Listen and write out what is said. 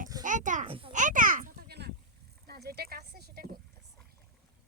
এটা এটা। না, যেটা কাছে সেটা করতেছে।